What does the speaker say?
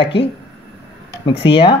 ഇളക്കി മിക്സ് ചെയ്യുക.